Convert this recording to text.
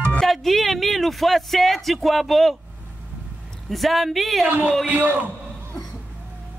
Tata Guy Emile Lufwa seti kwa bo. Nzambi ya moyo.